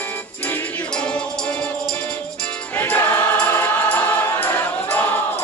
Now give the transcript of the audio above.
Finiront.